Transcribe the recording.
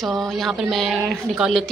तो यहाँ पर मैं निकाल लेती।